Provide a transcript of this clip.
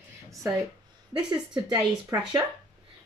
So this is today's pressure.